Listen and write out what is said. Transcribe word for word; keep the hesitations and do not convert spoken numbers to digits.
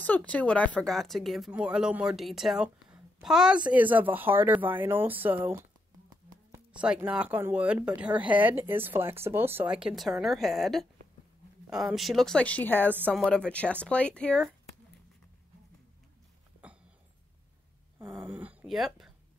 Also, too, what I forgot to give more a little more detail. Paws is of a harder vinyl, so it's like knock on wood, but her head is flexible, so I can turn her head. Um, she looks like she has somewhat of a chest plate here. Um, yep.